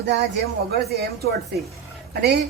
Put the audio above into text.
બધા જેમ ઓગળશે એમ ચોટશે અને.